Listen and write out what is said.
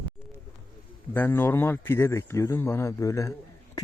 Ben normal pide bekliyordum. Bana böyle.